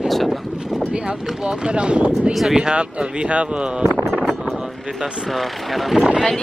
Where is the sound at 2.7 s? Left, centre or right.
Right.